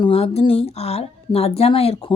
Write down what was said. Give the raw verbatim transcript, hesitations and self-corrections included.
নাতনি আর নাতজামাইয়ের।